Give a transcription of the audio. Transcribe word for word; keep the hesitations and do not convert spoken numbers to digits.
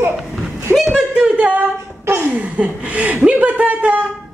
مين بتوتة؟ مين بتاتا؟